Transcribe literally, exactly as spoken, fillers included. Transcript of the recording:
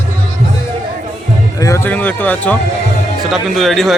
এই হচ্ছে কিন্তু দেখতে পাচ্ছ, সেটা কিন্তু রেডি হয়ে।